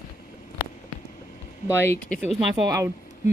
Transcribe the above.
Like, if it was my fault, I would